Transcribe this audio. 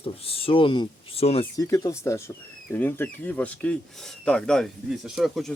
Все, ну, все настільки товсте, що і він такий важкий. Так, далі, дивіться, що я хочу.